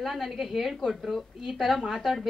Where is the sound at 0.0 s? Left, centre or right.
Centre.